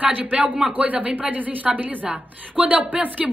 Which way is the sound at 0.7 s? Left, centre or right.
Right.